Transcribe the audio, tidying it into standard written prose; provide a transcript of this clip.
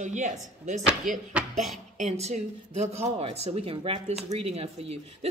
So yes, let's get back into the cards so we can wrap this reading up for you.